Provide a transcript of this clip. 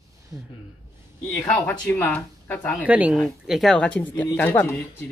嗯，伊下跤有较深吗？较长的。可能下跤有较深一点，仝款。